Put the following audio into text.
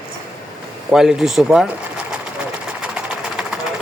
Quality super.